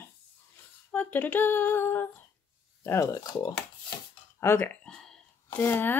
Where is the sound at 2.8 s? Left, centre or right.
Left.